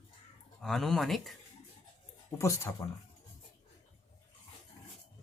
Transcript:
আনুমানিক উপস্থাপনা।